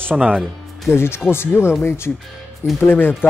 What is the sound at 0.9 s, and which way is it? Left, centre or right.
Speech, left.